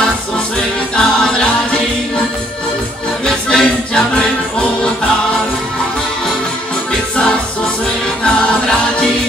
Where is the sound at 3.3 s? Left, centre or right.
Centre.